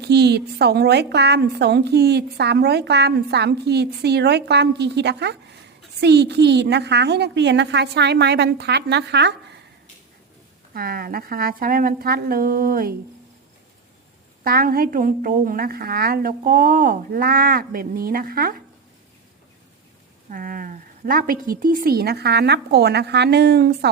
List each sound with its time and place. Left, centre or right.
0.0 s a woman's voice: right
10.8 s a woman's voice: right
14.4 s a woman's voice: right
20.3 s a woman's voice: right